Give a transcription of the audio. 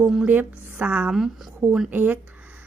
วงเล็บ3คูณ x